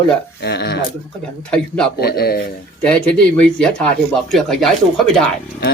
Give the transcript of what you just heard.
แหละ อ่า มาจนขยันไทยอยู่หน้าโบสถ์ เออ แต่ทีนี้มีเสียท่าที่บอกเครื่องขยายสู้เขาไม่ได้